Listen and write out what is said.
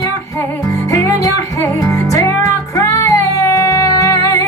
Your head, in your head, they're crying.